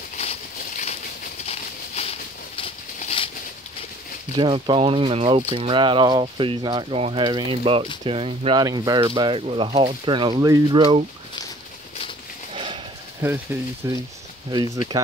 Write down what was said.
Jump on him and lope him right off. He's not going to have any buck to him. Ride him bareback with a halter and a lead rope. He's the kind.